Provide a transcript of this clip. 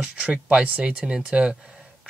Tricked by Satan into